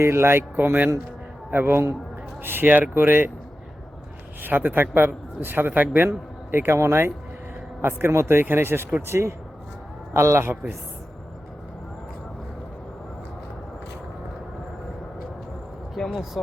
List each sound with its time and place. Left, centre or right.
0.0 s a man's voice: right
4.4 s a man's voice: right
16.0 s a sound: centre